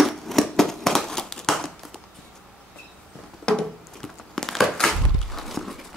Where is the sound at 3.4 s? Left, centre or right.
Centre.